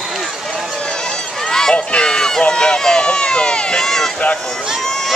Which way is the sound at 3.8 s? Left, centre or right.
Centre.